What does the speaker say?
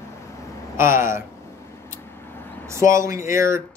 Swallowing air.